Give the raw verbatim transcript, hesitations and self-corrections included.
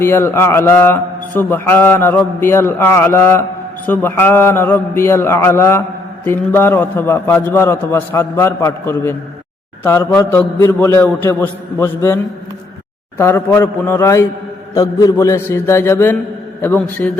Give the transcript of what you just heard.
রব্বিয়াল আ'লা, সুবহান রব্বিয়াল আ'লা, সুবহান রব্বিয়াল আ'লা তিনবার অথবা পাঁচবার অথবা সাতবার পাঠ করবেন। তারপর তকবির বলে উঠে বসবেন। তারপর পুনরায় তকবির বলে সিজদায় যাবেন এবং সিজদা।